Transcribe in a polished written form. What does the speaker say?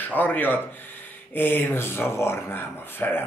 Sarjad, én zavarnám a fele.